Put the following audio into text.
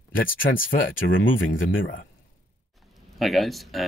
Let's transfer to removing the mirror. Hi guys,